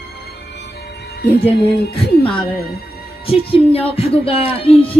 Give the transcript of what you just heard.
예전엔 큰 마을 70여 가구가 인심.